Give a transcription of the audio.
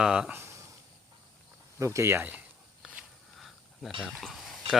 ลูกใหญ่ๆนะครับ ก็